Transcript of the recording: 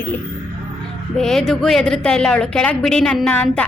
ಇಲ್ಲಿ ವೇದುಗೂ ಎದುರುತ್ತಾ ಇಲ್ಲ ಅವಳು, ಕೆಳಗೆ ಬಿಡಿ ನನ್ನ ಅಂತ.